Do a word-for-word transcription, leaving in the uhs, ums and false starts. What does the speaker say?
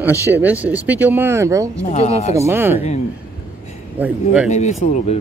Oh, shit, man. Speak your mind, bro. Speak your motherfucking Nah, it's just mind. freaking. Like, like, Maybe it's a little bit.